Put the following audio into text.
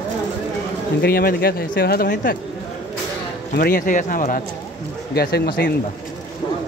इनकर यहाँ में गैस ऐसे भरा वहीं तक, हमारे यहाँ से गैस ना भरा, गैस एक मशीन बा।